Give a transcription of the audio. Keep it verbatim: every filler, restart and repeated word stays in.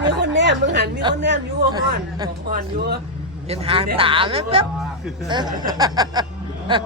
มีคนแนมมึงหันมีคนแนมอยู่ฮ้อนฮ้อนอยู่ เห็นหางตาแป๊บ